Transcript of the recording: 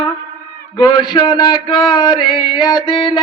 ঘোষণা করিয়া দিলেন।